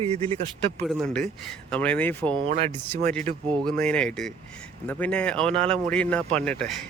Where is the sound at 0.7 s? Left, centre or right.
Centre.